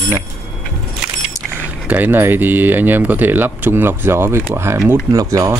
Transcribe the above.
Này. Cái này thì anh em có thể lắp chung lọc gió với của hai mút lọc gió.